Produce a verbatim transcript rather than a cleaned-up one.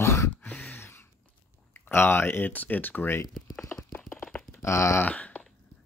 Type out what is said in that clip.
Uh, it's, it's great. Uh...